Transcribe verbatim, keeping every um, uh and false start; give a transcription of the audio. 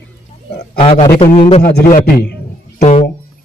આ કાર્યક્રમની અંદર હાજરી આપી તો.